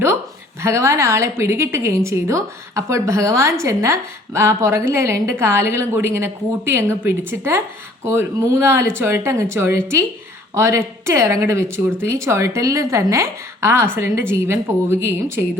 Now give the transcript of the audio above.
ഭഗവാൻ ആളെ പിടികിട്ടുകയും ചെയ്തു. അപ്പോൾ ഭഗവാൻ ചെന്ന് ആ പുറകിലെ രണ്ട് കാലുകളും കൂടി ഇങ്ങനെ കൂട്ടി അങ്ങ് പിടിച്ചിട്ട് മൂന്നാല് ചുഴട്ടങ്ങ് ചുഴറ്റി ഒരൊറ്റ ഇറങ്ങട് വെച്ചു കൊടുത്തു. ഈ ചുഴട്ടലിൽ തന്നെ ആ അസുരന്റെ ജീവൻ പോവുകയും ചെയ്തു.